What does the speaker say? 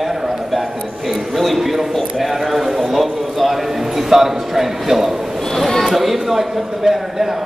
Banner on the back of the cage, really beautiful banner with the logos on it, and he thought it was trying to kill him. So even though I took the banner down,